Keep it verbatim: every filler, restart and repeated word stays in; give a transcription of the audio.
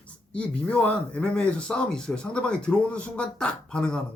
이 미묘한 엠엠에이에서 싸움이 있어요. 상대방이 들어오는 순간 딱 반응하는.